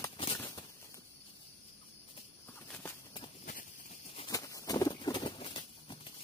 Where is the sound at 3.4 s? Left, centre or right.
Left.